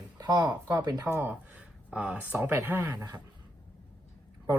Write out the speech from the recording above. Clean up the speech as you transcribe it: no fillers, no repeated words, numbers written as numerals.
ท่อก็เป็นท่อ285 นะครับ